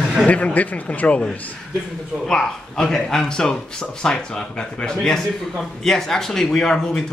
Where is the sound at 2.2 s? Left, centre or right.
Centre.